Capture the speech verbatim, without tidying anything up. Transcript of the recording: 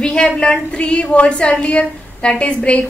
We have learned three words earlier, that is break.